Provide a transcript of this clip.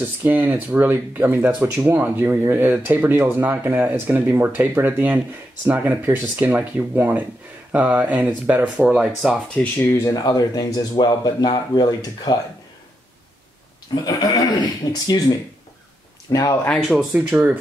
The skin, it's really, I mean, that's what you want. Your tapered needle is not gonna, it's gonna be more tapered at the end. It's not gonna pierce the skin like you want it. And it's better for like soft tissues and other things as well, but not really to cut. Excuse me. Now, actual suture,